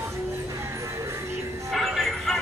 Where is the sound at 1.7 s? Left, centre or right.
Centre.